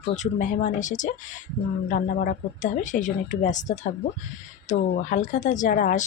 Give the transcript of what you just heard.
প্রচুর মেহমান এসেছে, রান্না বাড়া করতে হবে, সেই জন্য একটু ব্যস্ত থাকবো। তো হালখাতা যারা আসবে।